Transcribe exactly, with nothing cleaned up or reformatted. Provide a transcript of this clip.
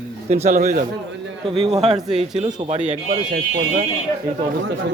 তো ইনশাল্লাহ হয়ে যাবে। তো ভিউয়ার্স, এই ছিল সুপারি একবারে শেষ পর্যায়ে, এই তো অবস্থা।